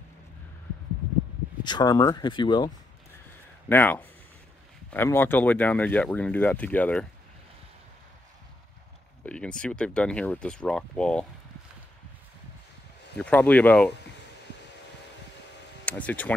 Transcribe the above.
Charmer, if you will. Now, I haven't walked all the way down there yet. We're going to do that together. But you can see what they've done here with this rock wall. You're probably about, I'd say 20